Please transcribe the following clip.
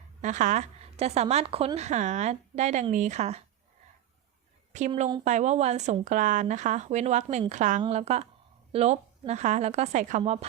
นะคะ จะสามารถค้นหาได้ดังนี้ค่ะ พิมพ์ลงไปว่าวันสงกรานต์นะคะ เว้นวรรคหนึ่งครั้งแล้วก็ลบนะคะ แล้วก็ใส่คำว่า